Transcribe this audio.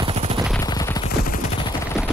(no speech)